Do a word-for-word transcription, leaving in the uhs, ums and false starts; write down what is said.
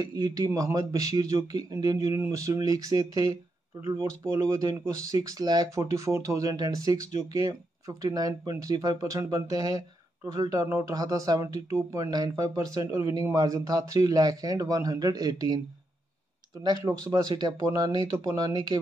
E T Mohammad Bashir जो कि Indian union मुस्लिम league से थे। Total votes पोल हुए थे इनको six lakh forty four thousand and six जो कि fifty nine point three five percent बनते हैं। टोटल टर्नआउट रहा था seventy two point nine five percent और विनिंग मार्जिन था three lakh and one hundred eighteen. तो नेक्स्ट लोकसभा सीट है पोनानी। तो पोनानी के।